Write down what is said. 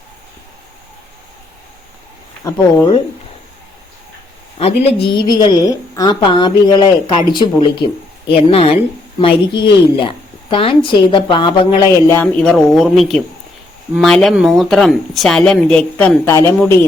അപ്പോൾ അതിലെ ജീവികൾ ആ പാപികളെ കടിച്ചു പൊളിക്കും, എന്നാൽ മരിക്കുകയില്ല. താൻ ചെയ്ത പാപങ്ങളെയെല്ലാം ഇവർ ഓർമ്മിക്കും. മലം, മൂത്രം, ചലം, രക്തം, തലമുടി,